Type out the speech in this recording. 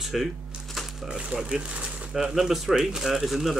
2. That was quite good. Number 3 is another